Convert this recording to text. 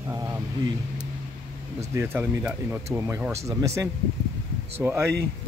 He was there telling me that, you know, two of my horses are missing. So I